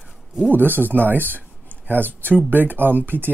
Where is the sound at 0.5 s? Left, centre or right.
Right.